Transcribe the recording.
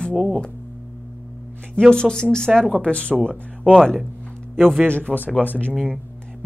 Vou. E eu sou sincero com a pessoa. Olha, eu vejo que você gosta de mim,